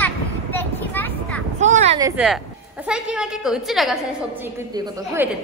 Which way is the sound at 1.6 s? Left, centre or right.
Right.